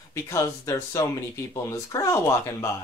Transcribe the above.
Because there's so many people in this crowd walking by.